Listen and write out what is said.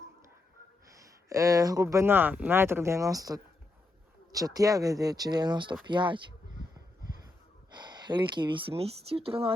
Глибина метр 94 чи 95. Рік і 8 місяців, 13.